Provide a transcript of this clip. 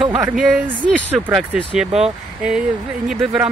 Tą armię zniszczył praktycznie, bo niby w ramach